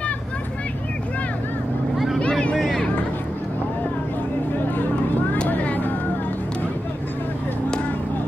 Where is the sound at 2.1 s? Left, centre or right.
Left.